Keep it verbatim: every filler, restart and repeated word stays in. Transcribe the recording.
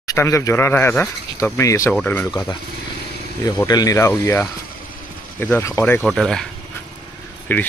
उस टाइम जब जोरहाट आया था तब मैं ये सब होटल में रुका था। ये होटल नीरा हो गया, इधर और एक होटल है।